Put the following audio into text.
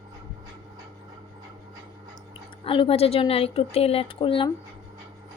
আলু ভাজার জন্য আর একটু তেল অ্যাড করলাম।